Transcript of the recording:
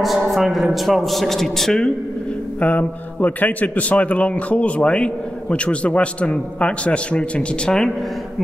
Founded in 1262, located beside the Long Causeway, which was the western access route into town.